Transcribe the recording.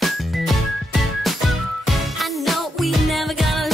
I know we never gonna.